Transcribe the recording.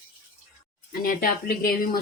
आणि आता आपली ग्रेव्ही.